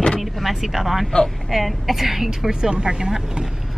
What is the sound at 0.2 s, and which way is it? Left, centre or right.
Vehicle, centre.